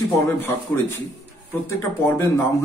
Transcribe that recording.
পর্বে ভাগ করেছি। প্রত্যেকটা পর্বের নাম।